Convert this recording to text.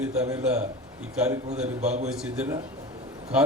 ತಾವೆಲ್ಲ ಈ ಕಾರ್ಯಕ್ರಮದಲ್ಲಿ ಭಾಗವಹಿಸಿದ್ದೀರಾ.